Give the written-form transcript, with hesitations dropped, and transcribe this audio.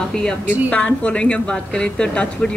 काफ़ी आपके fan following हम बात करें तो टचवुड।